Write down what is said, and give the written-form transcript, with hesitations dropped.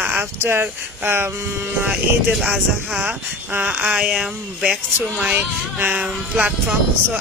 After Eid al-Azha, I am back to my platform. So